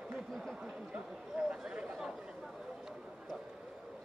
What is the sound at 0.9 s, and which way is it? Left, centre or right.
Speech, right.